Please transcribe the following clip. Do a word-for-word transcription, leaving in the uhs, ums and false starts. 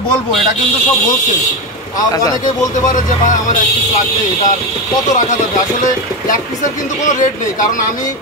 বলবো এটা কিন্তু সব হোলসেল। আর অনেকে বলতে পারে যে ভাই আমার এক পিস লাগবে, এটার কত রাখা যাবে? আসলে এক পিসের কিন্তু কোনো রেট নেই, কারণ আমি।